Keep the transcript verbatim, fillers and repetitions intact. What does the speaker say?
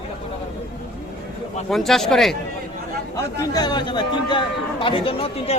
পঞ্চাশ করে। তিনটা। তিনটা পাটির জন্য তিনটা।